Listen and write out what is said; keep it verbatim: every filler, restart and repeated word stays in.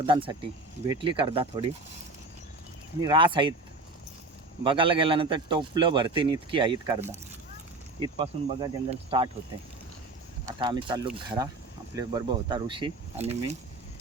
कर्दांसाठी भेटली कर्दा थोडी आणि रास आहेत. बघायला गेल्यानंतर टोपलं भरते आणि इतकी आहेत कर्दा. इथपासून बघा जंगल स्टार्ट होते. आता आम्ही चाललो घरा. आपले बरोबर होता ऋषी आणि मी.